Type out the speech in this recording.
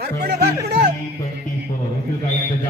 23-24 whistle का इंतजार।